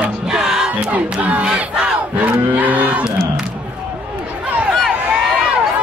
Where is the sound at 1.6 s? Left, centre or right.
Right.